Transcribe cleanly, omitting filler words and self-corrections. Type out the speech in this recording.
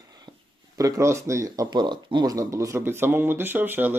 Прекрасний апарат. Можна було зробити самому дешевше, але.